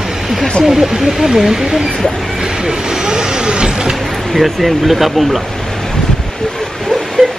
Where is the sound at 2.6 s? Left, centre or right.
Centre.